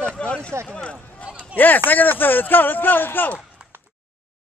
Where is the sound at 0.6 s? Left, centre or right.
Left.